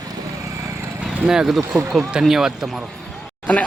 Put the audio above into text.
મેં કીધું ખૂબ ખૂબ ધન્યવાદ તમારો. અને.